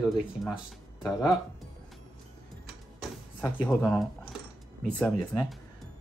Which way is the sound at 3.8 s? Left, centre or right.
Centre.